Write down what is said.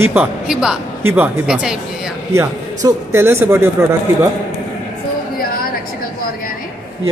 Hiba. Hiba. Hiba. Hiba. HIBA, yeah. Yeah. So tell us about your product, Hiba. So we are Akshayakalpa Organic.